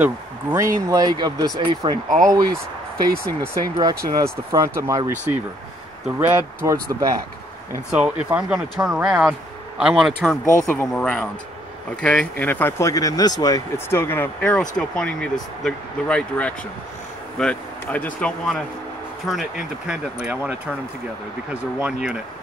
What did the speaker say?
The green leg of this A-frame always facing the same direction as the front of my receiver, the red towards the back. And so if I'm going to turn around, I want to turn both of them around, okay? And if I plug it in this way, it's still going to, arrow's still pointing me the right direction. But I just don't want to turn it independently. I want to turn them together because they're one unit.